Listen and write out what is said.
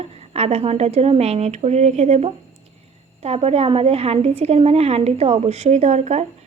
আধা ঘন্টার জন্য ম্যারিনেট করে রেখে দেবো। তারপরে আমাদের হান্ডি চিকেন মানে হান্ডি তো অবশ্যই দরকার।